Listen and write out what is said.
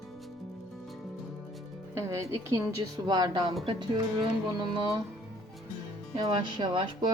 Evet, ikinci su bardağımı katıyorum unumu. Yavaş yavaş. Bu